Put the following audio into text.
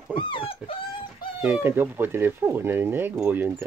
Jag kan inte hoppa på telefonen, det går ju inte.